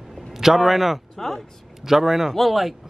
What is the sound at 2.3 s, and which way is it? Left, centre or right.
Speech, centre.